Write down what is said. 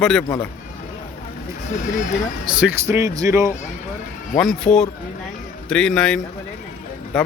Number చెప్పు మళ్ళా. 630 6301439.